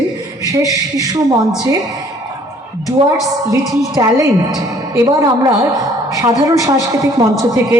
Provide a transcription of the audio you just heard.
শেষ শিশু মঞ্চে ডুয়ার্স লিটল ট্যালেন্ট। এবার আমরা সাধারণ সাংস্কৃতিক মঞ্চ থেকে।